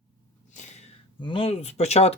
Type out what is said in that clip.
Ну, спочатку.